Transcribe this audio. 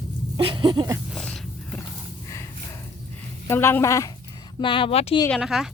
กำลัง มาวัดที่กันนะคะ